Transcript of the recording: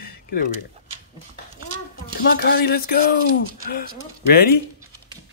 Get over here. Come on, Carly, let's go. Ready?